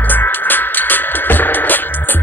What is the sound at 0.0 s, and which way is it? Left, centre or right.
Music, left.